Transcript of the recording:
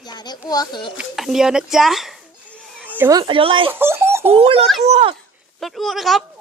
อย่าได้อ้วกเหอะ อันเดียวนะจ๊ะ เดี๋ยวเพิ่งเดี๋ยวอะไรอุ้ยรถอ้วกรถอ้วกนะครับ